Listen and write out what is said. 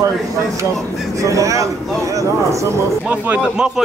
Motherfucker.